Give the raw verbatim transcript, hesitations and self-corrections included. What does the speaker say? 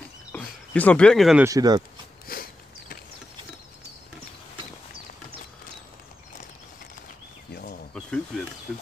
Hier ist noch Birkenrinde, steht da. Ja. Was filmst du jetzt? Filmst